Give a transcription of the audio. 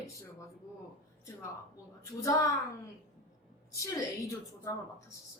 있어가지고 제가 뭔가 조장 7A조 조장을 맡았었어요.